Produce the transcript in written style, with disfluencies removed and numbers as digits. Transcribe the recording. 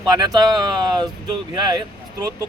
पाण्याचा जो हे आहे स्रोत तो.